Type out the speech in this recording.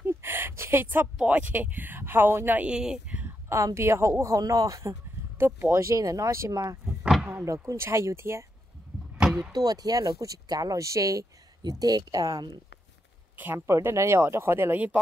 Ces txhob pob ces haus no ib npias haus ub haus no, tuaj pov ze ntawm no tab sis mas lawv kuj ntshai yus thiab. Thaum yus tuaj thiab lawv kuj tsis kav los ze yus tej camper tej no yom, rau qhov tias lawv yeej paub.